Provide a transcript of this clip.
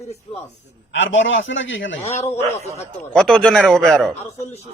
আর বড় আছে নাকি এখানে? আরো বড় আছে, থাকতে পারে। কত ওজনের হবে আরো? আরো 40।